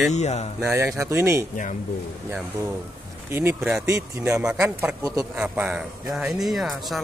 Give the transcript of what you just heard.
Iya. Nah, yang satu ini nyambung. Nyambung. Ini berarti dinamakan perkutut apa? Ya, ini ya.